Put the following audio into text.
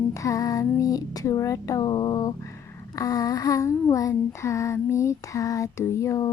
ทามิ ทุระโต อาหังวันทามิธาตุโย